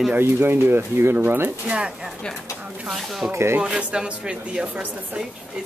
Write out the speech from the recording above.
And are you going to run it? Yeah. I'll try. So Okay. We'll just demonstrate the first stage.